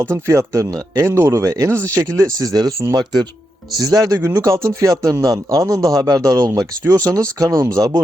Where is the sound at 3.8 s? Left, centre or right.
Right.